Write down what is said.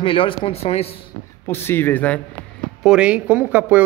Melhores condições possíveis, né? Porém, como o capô é